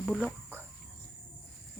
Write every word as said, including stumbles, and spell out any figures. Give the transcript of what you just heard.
Bulok.